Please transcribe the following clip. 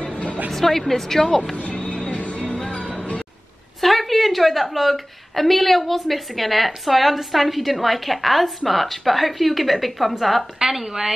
It's not even his job. So hopefully you enjoyed that vlog. Amelia was missing in it, so I understand if you didn't like it as much, but hopefully you'll give it a big thumbs up. Anyway.